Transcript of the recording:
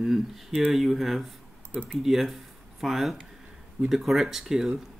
And here you have a PDF file with the correct scale.